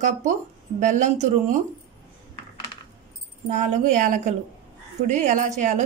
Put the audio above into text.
Cup బెల్లం తురుము, 4 యాలకులు. ఇప్పుడు ఎలా చేయాలో.